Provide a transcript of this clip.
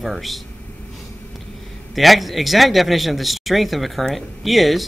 The exact definition of the strength of a current is